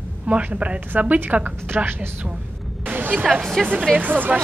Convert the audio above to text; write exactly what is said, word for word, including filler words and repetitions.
Можно про это забыть, как страшный сон. Итак, сейчас я приехала в